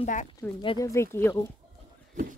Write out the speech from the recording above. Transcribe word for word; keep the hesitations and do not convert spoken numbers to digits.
Back to another video.